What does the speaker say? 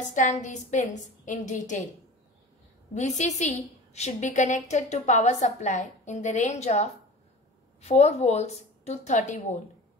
Understand these pins in detail. VCC should be connected to power supply in the range of 4 volts to 30 volts.